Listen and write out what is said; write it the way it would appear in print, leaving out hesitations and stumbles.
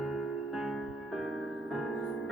(no speech)